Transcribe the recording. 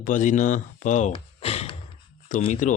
શાકભાજીના ભાવ. તો મિત્રો.